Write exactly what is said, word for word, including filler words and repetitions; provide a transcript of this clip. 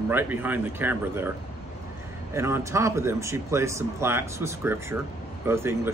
Right behind the camera there. And on top of them, she placed some plaques with scripture, both English.